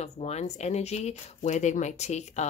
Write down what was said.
of Wands energy, where they might take